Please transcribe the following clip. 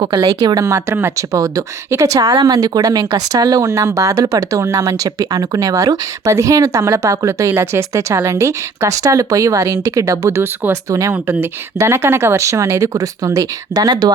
ఒక లైక్ ఇవ్వడం మాత్రం మర్చిపోవద్దు. ఇక చాలామంది కూడా మేము కష్టాల్లో ఉన్నాం, బాధలు పడుతూ ఉన్నామని చెప్పి అనుకునేవారు 15 తమలపాకులతో ఇలా చేస్తే చాలండి, కష్టాలు పోయి వారి ఇంటికి డబ్బు దూసుకు వస్తూనే ఉంటుంది. ధనకనక వర్షం అనేది కురుస్తుంది. ధన